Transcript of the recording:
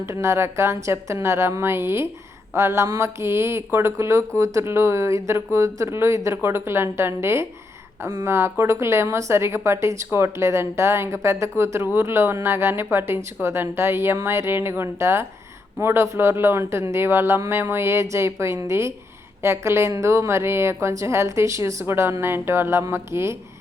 అంటున్నారక్క అని చెప్తున్నారు అమ్మాయి. వాళ్ళ అమ్మకి కొడుకులు కూతుర్లు, ఇద్దరు కూతుర్లు ఇద్దరు కొడుకులు అంటండి. మా కొడుకులేమో సరిగా పట్టించుకోవట్లేదంట. ఇంకా పెద్ద కూతురు ఊర్లో ఉన్నా కానీ పట్టించుకోదంట. ఈ అమ్మాయి రేణిగుంట మూడో ఫ్లోర్లో ఉంటుంది. వాళ్ళ అమ్మేమో ఏజ్ అయిపోయింది, ఎక్కలేదు. మరి కొంచెం హెల్త్ ఇష్యూస్ కూడా ఉన్నాయంట వాళ్ళ అమ్మకి.